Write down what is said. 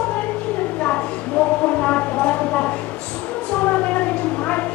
Sobrang kinanta, mo ko na, kabala kita, sobrang na kay.